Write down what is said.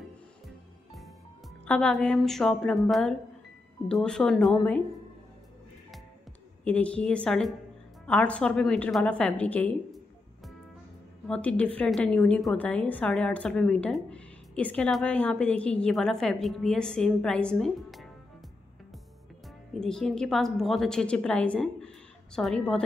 अब आ गए हम शॉप नंबर 209 में। ये देखिए, ये 850 रुपये मीटर वाला फैब्रिक है। ये बहुत ही different and unique होता है, ये 850 रुपये मीटर। इसके अलावा यहाँ पे देखिए ये वाला फैब्रिक भी है सेम प्राइस में। ये देखिए इनके पास बहुत अच्छे अच्छे प्राइस हैं, सॉरी बहुत।